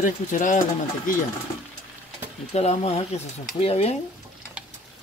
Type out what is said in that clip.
3 cucharadas de mantequilla. Ahorita la vamos a dejar que se sofría bien.